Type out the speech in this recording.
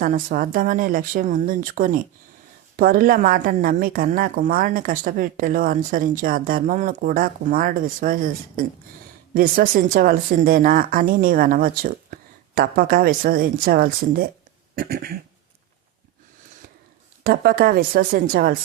తన స్వార్థమనే లక్ష్యం ముందుంచుకొని పరుల మాటను నమ్మి కన్నా కుమారుని కష్టపెట్టెలో అనుసరించి ఆ ధర్మమును కూడా కుమారుడు విశ్వసించవలసిందేనా అని నీవనవచ్చు. తప్పక విశ్వసించవలసిందే. తప్పక విశ్వసించవలసిందే.